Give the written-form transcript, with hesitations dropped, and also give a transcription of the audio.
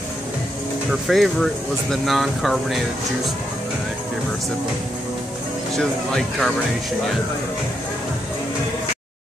Her favorite was the non-carbonated juice one that I gave her a sip of. She doesn't like carbonation yet.